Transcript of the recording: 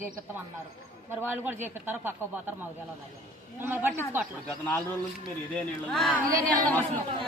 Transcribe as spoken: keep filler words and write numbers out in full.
చేపిస్తామన్నారు. మరి వాళ్ళు కూడా చేపిస్తారు, పక్క పోతారు, మాకు తెలియదు అయ్యా. మమ్మల్ని పట్టించుకోవట్లేదు. గత నాలుగు రోజుల నుంచి మీరు ఇదే నీళ్ళలో ఇదే నీళ్ళలో ఉంటున్నాం.